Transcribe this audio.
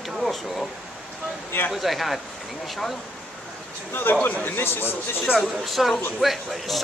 To Warsaw, Yeah. would they have an English aisle? No, they wouldn't. And this is So.